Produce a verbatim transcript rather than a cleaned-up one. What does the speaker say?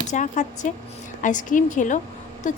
চা খাচ্ছে, আইসক্রিম খেলো। তো।